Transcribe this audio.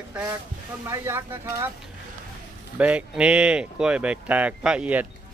แตกต้นไม้ยักษ์นะครับ เบรกนี้กล้วยเบรกแตกป้าเอียด